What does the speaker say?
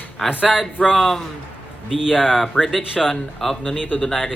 Aside from the prediction of Nonito Donaire.